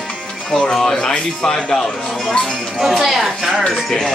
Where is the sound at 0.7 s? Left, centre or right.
Centre.